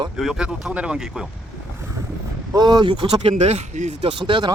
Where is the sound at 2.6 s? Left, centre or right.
Right.